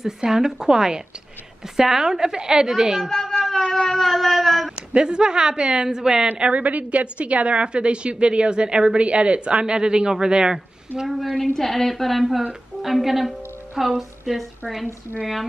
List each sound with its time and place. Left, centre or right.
0.0 s a woman's voice: centre
3.0 s speech: centre
3.4 s a sound: centre
4.7 s a woman's voice: right
6.5 s a woman's voice: right; by 10.6 s centre
11.1 s a woman's voice: centre